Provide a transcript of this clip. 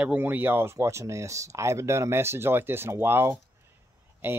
Every one of y'all is watching this. I haven't done a message like this in a while.